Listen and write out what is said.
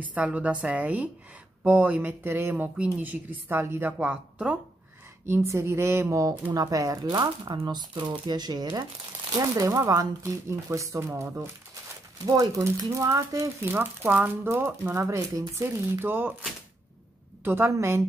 Cristallo da 6, poi metteremo 15 cristalli da 4, inseriremo una perla a nostro piacere e andremo avanti in questo modo. Voi continuate fino a quando non avrete inserito totalmente.